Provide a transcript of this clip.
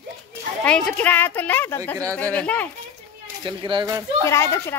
कहीं से किराया तो ले, 10-10 रुपए ले ले। चल किराया कर। किराया दो, किराया।